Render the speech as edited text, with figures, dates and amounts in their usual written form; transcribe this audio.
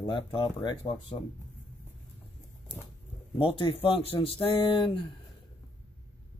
Laptop or Xbox or something. Multifunction stand.